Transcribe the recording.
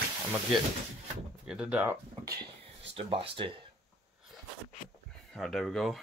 I'm gonna get it out. Okay, step by step. Alright, there we go.